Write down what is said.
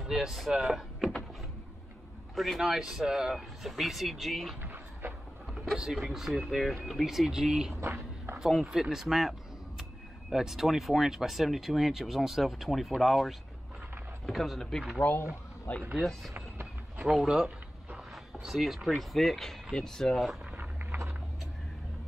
This pretty nice, it's a BCG. Let's see if you can see it there. BCG foam fitness mat. It's 24 inch by 72 inch. It was on sale for $24. It comes in a big roll like this, rolled up. See, it's pretty thick. It's